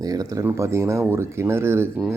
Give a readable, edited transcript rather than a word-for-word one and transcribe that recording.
இந்த இடத்துலன்னு பார்த்தீங்கன்னா ஒரு கிணறு இருக்குங்க.